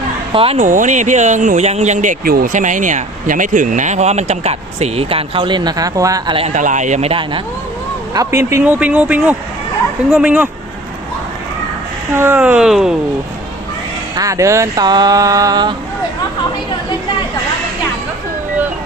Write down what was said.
เพราะว่าหนูนี่พี่เอิงหนูยังเด็กอยู่ใช่ไหมเนี่ยยังไม่ถึงนะ เพราะว่ามันจำกัดสีการเข้าเล่นนะคะ เพราะว่าอะไรอันตรายยังไม่ได้นะ เอาปีนปีนงูปีนงูปีนงู ปีนงูปีนงู โอ้ เดินต่อ ก็เขาให้เดินเล่นได้แต่ว่าบางอย่างก็คือ